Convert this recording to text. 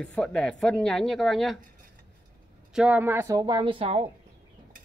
Để phân nhánh nha các bác nhé. Cho mã số 36.